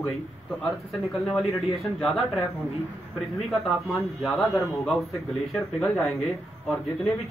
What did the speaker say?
गई तो अर्थ से निकलने वाली रेडिएशन ज़्यादा ट्रैप होंगी, पृथ्वी का तापमान ज़्यादा गर्म होगा, उससे ग्लेशियर पिघल जाएंगे और जितने भी।